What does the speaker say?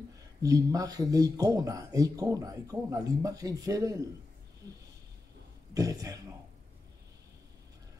L'immagine, l'icona, l'immagine fedele dell'Eterno.